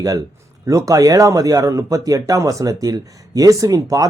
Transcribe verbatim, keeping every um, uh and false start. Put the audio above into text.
லூக்கா ஏழாம் அதிகாரம் முப்பத்தி எட்டாம் வசனத்தில் இயேசுவின் பாத.